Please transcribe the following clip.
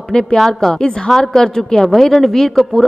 अपने प्यार का इजहार कर चुके हैं। वहीं रणबीर कपूर